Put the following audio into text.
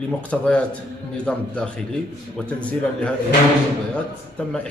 لمقتضيات النظام الداخلي وتنزيلا لهذه المقتضيات تم.